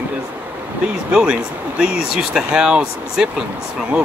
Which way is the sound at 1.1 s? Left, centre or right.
Centre.